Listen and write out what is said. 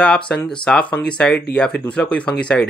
आप साफ फंगिसाइड या फिर दूसरा कोई फंगिसाइड।